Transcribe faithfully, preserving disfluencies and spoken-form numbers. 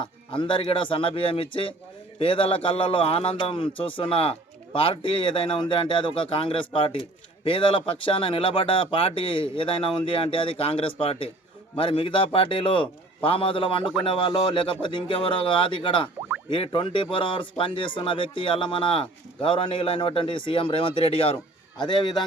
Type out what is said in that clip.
అందరి కూడా సన్న బియ్యం ఇచ్చి పేదల కళ్ళల్లో ఆనందం చూస్తున్న పార్టీ ఏదైనా ఉంది అంటే అది ఒక కాంగ్రెస్ పార్టీ. పేదల పక్షాన నిలబడ్డ పార్టీ ఏదైనా ఉంది అంటే అది కాంగ్రెస్ పార్టీ. మరి మిగతా పార్టీలు ఫామ్ హౌస్లో వండుకునే వాళ్ళు లేకపోతే ఇంకెవరో కాదు, ఇక్కడ ఈ twenty four hours పనిచేస్తున్న వ్యక్తి అలా మన గౌరవనీయులైనటువంటి సీఎం రేవంత్ రెడ్డి గారు. అదేవిధంగా.